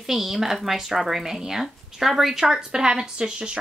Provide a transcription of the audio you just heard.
Theme of my Strawberry Mania. Strawberry charts, but I haven't stitched a